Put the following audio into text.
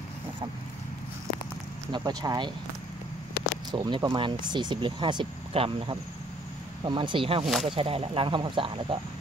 นะครับ เราก็ใช้ โสมในประมาณ 40 หรือ 50 กรัมนะครับ ประมาณ 4-5 หัวก็ใช้ได้แล้วล้างทำความสะอาดแล้วก็